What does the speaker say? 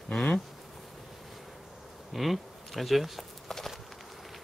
Mm. Mm, I guess.